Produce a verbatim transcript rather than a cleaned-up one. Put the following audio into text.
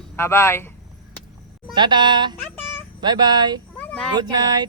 હા, bye, tata, bye bye, good night.